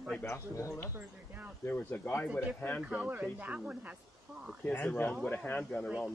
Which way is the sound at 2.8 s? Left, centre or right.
Right.